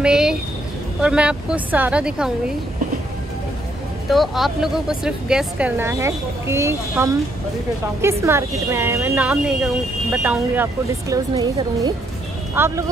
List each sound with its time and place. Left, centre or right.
0.0 s a sound: centre
1.0 s speech: centre
4.1 s speech: centre